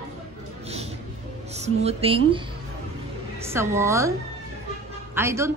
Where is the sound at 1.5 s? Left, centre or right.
Right.